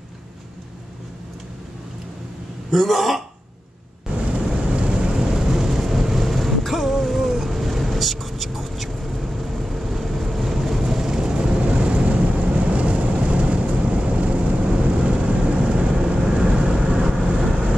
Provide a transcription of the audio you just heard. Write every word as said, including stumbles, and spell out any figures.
うまっ。かーチコチコチコ。